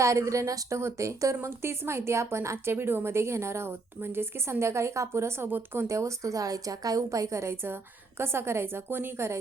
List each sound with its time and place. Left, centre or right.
0.0 s a woman's voice: right
5.5 s speech: right
5.9 s a woman's voice: right